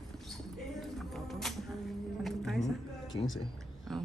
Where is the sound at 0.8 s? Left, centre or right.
Centre.